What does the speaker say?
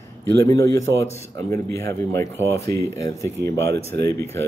You let me know your thoughts. I'm going to be having my coffee and thinking about it today because